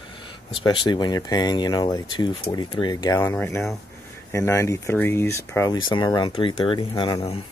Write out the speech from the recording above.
Especially when you're paying, you know, like $2.43 a gallon right now. And 93's probably somewhere around $3.30. I don't know.